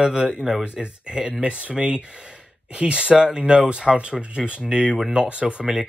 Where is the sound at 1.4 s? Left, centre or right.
Right.